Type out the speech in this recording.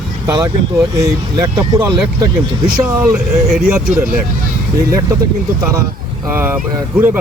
তারা কিন্তু এই লেকটা, পুরো লেকটা কিন্তু বিশাল এরিয়া জুড়ে লেক, এই লেকটাতে কিন্তু তারা ঘুরে।